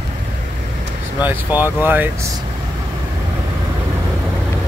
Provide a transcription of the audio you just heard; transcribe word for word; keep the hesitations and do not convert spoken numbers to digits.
Some nice fog lights.